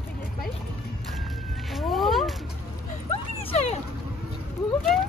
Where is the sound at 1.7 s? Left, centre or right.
Centre.